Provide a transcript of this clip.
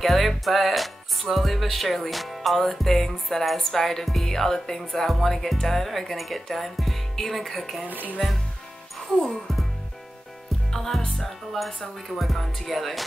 Together, but slowly but surely, all the things that I aspire to be, all the things that I want to get done are gonna get done. Even cooking, even, whew, a lot of stuff we can work on together.